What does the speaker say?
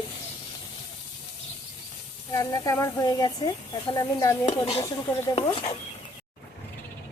রান্নাটা আমার হয়ে গেছে, এখন আমি নামিয়ে পরিবেশন করে দেব।